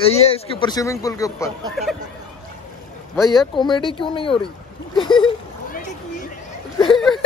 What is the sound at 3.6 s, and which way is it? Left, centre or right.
Speech, centre.